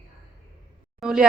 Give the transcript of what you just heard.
बनवली.